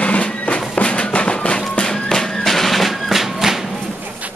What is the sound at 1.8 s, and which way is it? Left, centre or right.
Music, centre.